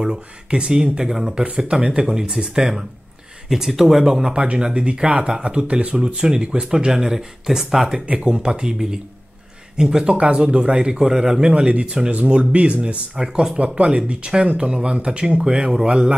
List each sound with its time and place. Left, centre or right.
0.0 s speech: right
4.4 s a man's voice: right
6.1 s a man's voice: right
8.1 s a man's voice: right
12.1 s speech: right
13.2 s speech: centre
13.6 s a man's voice: right